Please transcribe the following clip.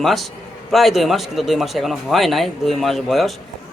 মাস, প্রায় 2 মাস, কিন্তু 2 মাস এখনও হয় নাই, 2 মাস বয়স।